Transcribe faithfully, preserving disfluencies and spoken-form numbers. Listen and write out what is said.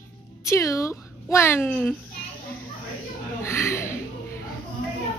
Two, one.